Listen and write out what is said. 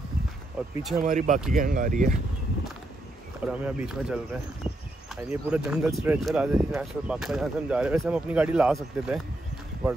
और पीछे हमारी बाकी गैंग आ रही है और हम यहाँ बीच में चल रहे हैं। एंड ये पूरा जंगल स्ट्रेच है राजा जी नेशनल पार्क का, जहाँ से हम जा रहे हैं। वैसे हम अपनी गाड़ी ला सकते थे, बट।